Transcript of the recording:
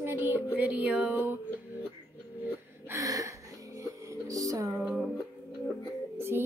Video. So, see.